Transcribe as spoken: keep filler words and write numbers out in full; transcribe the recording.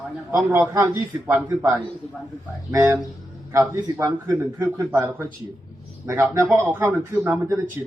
ต้องรอข้าว ยี่สิบ วันขึ้นไป ยี่สิบวันขึ้นไป แมนครับ ยี่สิบ วันคือหนึ่งคืบขึ้นไปแล้วค่อยฉีดนะครับเนี่ยเพราะเอาข้าวหนึ่งคืบนะมันจะได้ฉีด